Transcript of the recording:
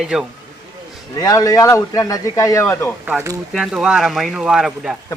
જઉં. લઈ આવો, લઈ આવો, ઉત્તરાયણ નજીક આવી હવે તો. પાછું ઉતર્યા તો વાર, મહિનો વાર બુડા.